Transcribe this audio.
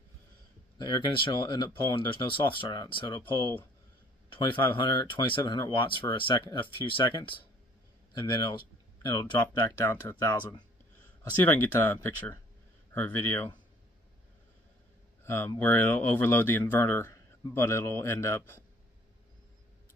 The air conditioner will end up pulling, there's no soft start on it, so it'll pull 2,500, 2,700 watts for a few seconds, and then it'll drop back down to 1,000. I'll see if I can get that on a picture or a video where it'll overload the inverter, but it'll end up